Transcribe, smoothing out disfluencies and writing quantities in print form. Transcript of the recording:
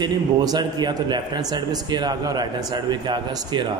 Both side किया तो left hand side में स्क्वायर आ गया और right hand side में क्या आ गया, स्क्वायर आ।